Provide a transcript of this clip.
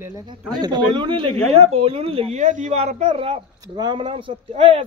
बोलू नहीं लिखी है, बोलू नहीं लिखी है दीवार पर राम नाम सत्य।